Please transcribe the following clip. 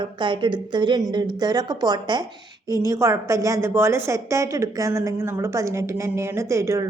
ബൾക്കായിട്ട് എടുത്തവരുണ്ട്. എടുത്തവരൊക്കെ പോട്ടെ, ഇനി കുഴപ്പമില്ല. അതുപോലെ സെറ്റായിട്ട് എടുക്കുകയെന്നുണ്ടെങ്കിൽ നമ്മൾ 18-ന് തന്നെയാണ് തരുള്ളൂ.